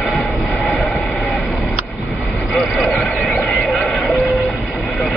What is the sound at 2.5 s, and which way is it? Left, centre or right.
Vehicle, centre.